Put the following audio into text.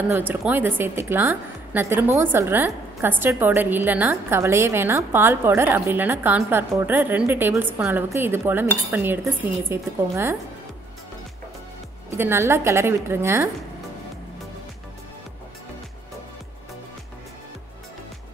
வச்சுருக்கோம், இதை சேர்த்துக்கலாம். நான் திரும்பவும் சொல்கிறேன், கஸ்டர்ட் பவுடர் இல்லைன்னா கவலையே வேணாம். பால் பவுடர் அப்படி இல்லைன்னா கார்ன்ஃப்ளவர் பவுடரை 2 டேபிள் ஸ்பூன் அளவுக்கு இது போல் மிக்ஸ் பண்ணி எடுத்து நீங்கள் சேர்த்துக்கோங்க. இதை நல்லா கிளறி விட்டுருங்க.